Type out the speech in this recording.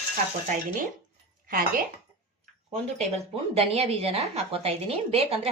ಹಾಕೋತಾ ಇದ್ದೀನಿ. ಹಾಗೆ 1 ಟೇಬಲ್ ಸ್ಪೂನ್ ಧನಿಯಾ ಬೀಜನ ಹಾಕೋತಾ ಇದ್ದೀನಿ. ಬೇಕಂದ್ರೆ.